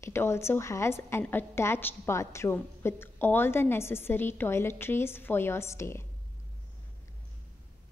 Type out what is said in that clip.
It also has an attached bathroom with all the necessary toiletries for your stay.